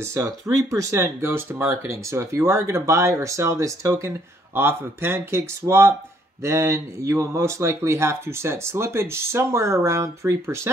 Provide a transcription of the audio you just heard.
So 3% goes to marketing. So if you are going to buy or sell this token off of PancakeSwap, then you will most likely have to set slippage somewhere around 3%.